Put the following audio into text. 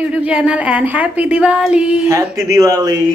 YouTube channel and happy Diwali. Happy Diwali.